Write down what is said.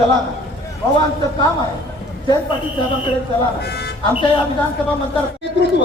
चला ना बाबा, आमचं काम आहे, जयंत पाटील साहेबांकडे चला ना. आमच्या या विधानसभा मतदार नेतृत्व.